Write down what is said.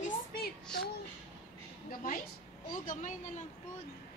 Speed to. Gamay? Oo, gamay na lang po.